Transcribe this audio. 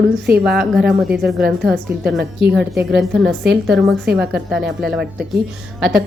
म्हणून सेवा घरामध्ये जर ग्रंथ असतील तर नक्की घडते, ग्रंथ नसेल तर मग सेवा करताना आपल्याला वाटतं की आता.